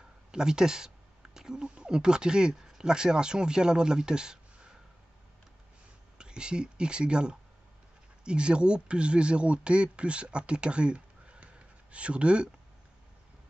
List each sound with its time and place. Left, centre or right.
0.3 s speech: centre
6.1 s speech: centre